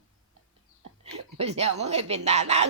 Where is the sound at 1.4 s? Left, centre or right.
Centre.